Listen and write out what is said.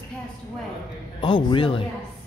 Passed away. Oh, really? So, yes.